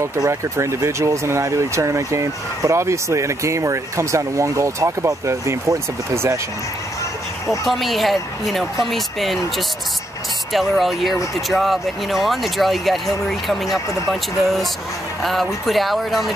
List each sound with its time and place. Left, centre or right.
0.0 s speech: right
7.6 s speech: centre
10.5 s speech: centre
15.2 s speech: centre